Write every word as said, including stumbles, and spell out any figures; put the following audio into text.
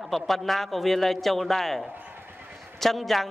ប៉ុណ្ណាក៏វាលែងចូលដែរ។ ចឹងយ៉ាង